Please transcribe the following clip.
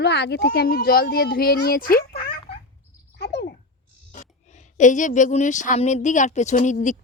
আগে থেকে আমি জল দিয়ে ধুয়ে নিয়েছি। এই যে বেগুনের সামনের দিক আর পেছনের দিক।